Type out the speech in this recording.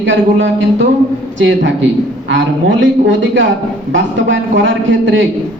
অধিকারগুলো কিন্তু চেয়ে থাকি। আর মৌলিক অধিকার বাস্তবায়ন করার ক্ষেত্রে